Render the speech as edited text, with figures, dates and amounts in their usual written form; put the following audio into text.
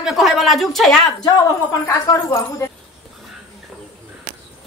में कहै वाला जुग छै। आब जाउ, हम अपन काज करू। हमहूँ।